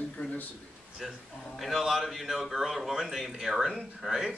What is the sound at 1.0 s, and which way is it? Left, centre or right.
A man's voice, centre.